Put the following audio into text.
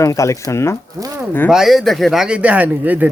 Collection না? ভাই এই দেখেন, আগেই দেখায়নি, এই।